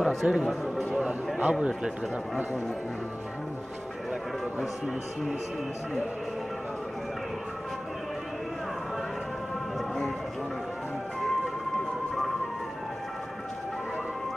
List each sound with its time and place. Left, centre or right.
0.0 s a man's voice: centre
1.4 s a man's voice: centre
9.8 s a sound: centre
11.1 s music: centre